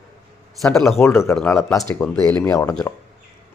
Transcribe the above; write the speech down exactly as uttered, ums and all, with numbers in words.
சென்டரில் ஹோல் இருக்கிறதுனால பிளாஸ்டிக் வந்து எளிமையாக உடஞ்சிரும்.